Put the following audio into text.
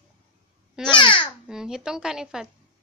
6. Hitungkan, Ifat.